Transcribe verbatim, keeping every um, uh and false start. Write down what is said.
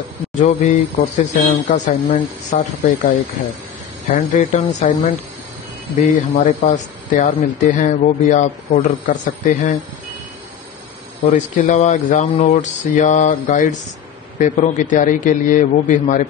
जो भी कोर्सेज हैं उनका असाइनमेंट साठ रुपये का एक है। Hand written assignment भी हमारे पास तैयार मिलते हैं, वो भी आप ऑर्डर कर सकते हैं। और इसके अलावा एग्ज़ाम नोट्स या गाइड्स पेपरों की तैयारी के लिए वो भी हमारे।